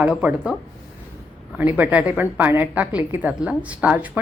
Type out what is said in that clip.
काळं पडतं आणि बटाटे पण पाण्यात टाकले की त्यातला स्टार्च पण.